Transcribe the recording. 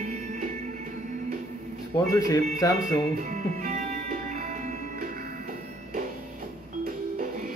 Sponsorship, Samsung.